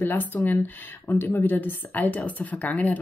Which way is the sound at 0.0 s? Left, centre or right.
Left.